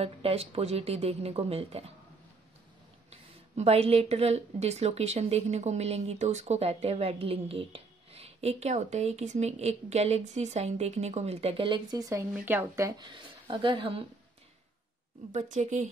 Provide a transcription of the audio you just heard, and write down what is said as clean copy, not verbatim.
Test positive देखने को मिलता है। बाइलेटरल डिसलोकेशन देखने को मिलेंगी तो उसको कहते हैं वेडलिंग गेट। एक क्या होता है, एक इसमें एक गैलेक्सी साइन देखने को मिलता है। गैलेक्सी साइन में क्या होता है, अगर हम बच्चे के